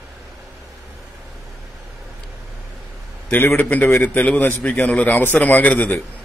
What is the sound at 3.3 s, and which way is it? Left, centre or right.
A man's voice, left.